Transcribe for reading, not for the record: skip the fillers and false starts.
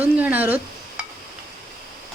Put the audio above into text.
घेणार आहोत.